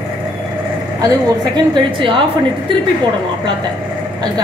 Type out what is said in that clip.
அது ஒரு செகண்ட் கழித்து ஆஃப் பண்ணிட்டு திருப்பி போடணும் அப்பளத்தை. அதுக்கு.